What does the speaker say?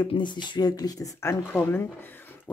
Ist wirklich das Ankommen.